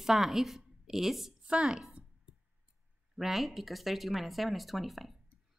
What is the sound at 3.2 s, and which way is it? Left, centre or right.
Speech, centre.